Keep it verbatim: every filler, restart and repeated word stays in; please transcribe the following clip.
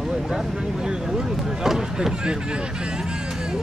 That is anywhere near the woods. There's always big bit of wood.